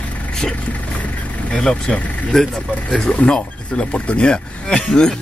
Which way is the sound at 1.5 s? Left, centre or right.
Centre.